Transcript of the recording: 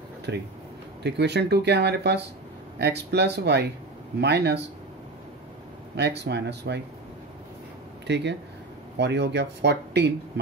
3। तो इक्वेशन 2 क्या है हमारे पास, x plus y minus x minus y, ठीक है, और ये हो गया 14।